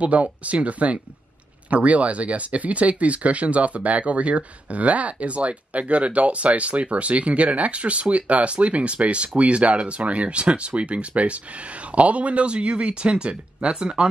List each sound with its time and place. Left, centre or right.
0.0 s speech: right